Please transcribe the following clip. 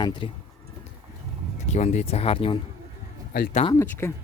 Центрі. Такі вон, дивіться, гарні вон альтаночки.